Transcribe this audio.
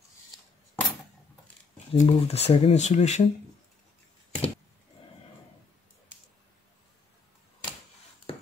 Remove the second insulation.